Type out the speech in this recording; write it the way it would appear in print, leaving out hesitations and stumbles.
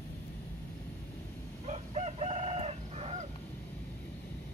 (no speech)